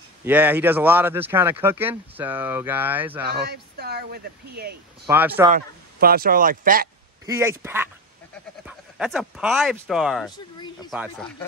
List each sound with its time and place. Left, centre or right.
0.2 s speech: centre
3.3 s speech: right
5.0 s speech: centre
5.5 s speech: right
7.2 s speech: centre
10.3 s a sound: centre
10.9 s speech: centre